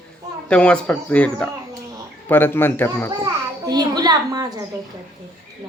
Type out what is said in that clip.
तेव्हाच फक्त एकदा, परत म्हणतात नको. ही गुलाब माझ्या डोक्यात आहे.